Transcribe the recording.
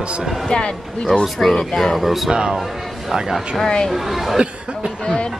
Dad, we just traded that. Yeah, that was Oh, I got you. All right. Are we good?